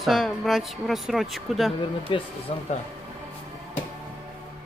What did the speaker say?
Брать в рассрочку, да. Наверное, без зонта.